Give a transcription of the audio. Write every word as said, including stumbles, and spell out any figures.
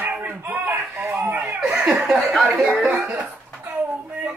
Get out of here. Go, man.